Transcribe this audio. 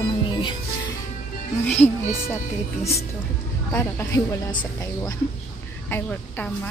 Mamimili sa Philippine store para kami wala sa Taiwan. Ay, tama.